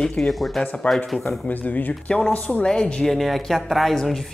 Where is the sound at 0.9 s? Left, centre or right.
Left.